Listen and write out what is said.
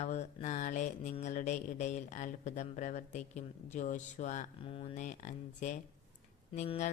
നാളെ നിങ്ങളുടെ ഇടയിൽ അത്ഭുതം പ്രവർത്തിക്കും. ജോഷ്വ 3:5. നിങ്ങൾ.